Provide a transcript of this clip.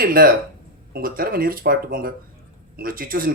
இல்லை, உங்கள் திறமை நிரூபிச்சு பாட்டு போங்க. உங்களுக்கு சுச்சுவேஷன்.